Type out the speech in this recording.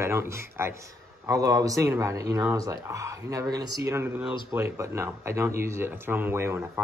Although I was thinking about it, you know, I was like, oh, you're never gonna see it under the Mills plate, but no, I don't use it. I throw them away when I find.